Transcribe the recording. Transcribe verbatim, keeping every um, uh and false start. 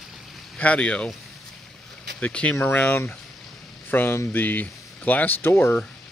Patio that came around from the glass door.